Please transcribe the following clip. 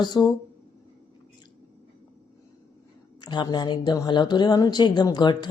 શું આપણે આને એકદમ હલાવતું રહેવાનું છે, એકદમ ઘટ.